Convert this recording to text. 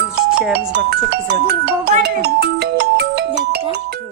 Çiçeğimiz bak çok güzel. Dur babaanne. Bir dakika.